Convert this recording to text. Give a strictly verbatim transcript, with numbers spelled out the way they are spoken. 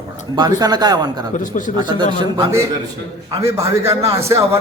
भाविकांना काय आवाहन कराल? आता दर्शन बंद. आम्ही आम्ही भाविकांना असे आव्हान.